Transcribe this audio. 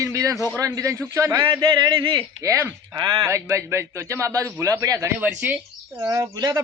બીજા છોકરો ને બીજા સુખ શાંતિ? બધે રેડી થી. એમ? હા. બસ બસ બસ. તો ચમ આ બાજુ ભૂલા પડ્યા ઘણી વર્ષે? ભૂલા તો.